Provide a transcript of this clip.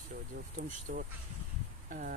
Дело в том, что